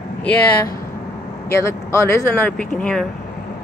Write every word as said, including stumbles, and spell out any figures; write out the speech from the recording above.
Yeah. Yeah, look. Oh, there's another peak in here.